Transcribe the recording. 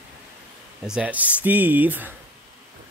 Is that Steve.